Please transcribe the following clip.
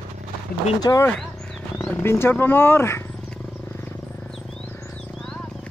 Adventure. Adventure pa more.